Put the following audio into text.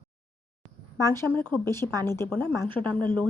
মাংস আমরা খুব বেশি পানি দেবো না, মাংসটা আমরা লো।